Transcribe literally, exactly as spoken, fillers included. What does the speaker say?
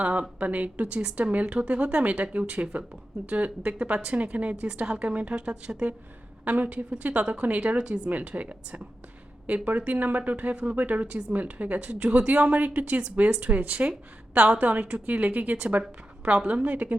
মানে একটু চিজটা মেল্ট হতে হতে আমি এটাকে উঠিয়ে ফেলবো। দেখতে পাচ্ছেন এখানে চিজটা হালকা মেল্ট হওয়ার সাথে সাথে আমি উঠিয়ে ফেলছি, ততক্ষণ এটারও চিজ মেল্ট হয়ে গেছে। এরপরে তিন নাম্বারটা উঠিয়ে ফেলবো, এটারও চিজ মেল্ট হয়ে গেছে। যদিও আমার একটু চিজ ওয়েস্ট হয়েছে, তাও তো অনেকটুকুই লেগে গেছে, বাট প্রবলেম না, এটা কিন্তু।